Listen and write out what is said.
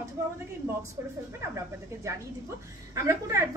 অথবা আমাদেরকে ইনবক্স করে ফেলবেন, আমরা আপনাদেরকে জানিয়ে দিব। আমরা কোনো।